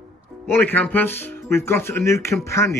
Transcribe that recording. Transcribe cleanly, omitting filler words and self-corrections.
Morning campers, we've got a new companion.